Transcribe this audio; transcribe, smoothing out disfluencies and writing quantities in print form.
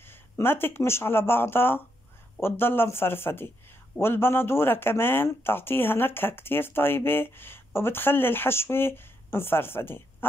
ما تكمش على بعضها وتضلها مفرفدة. والبندورة كمان بتعطيها نكهة كتير طيبة وبتخلي الحشوة مفرفدة.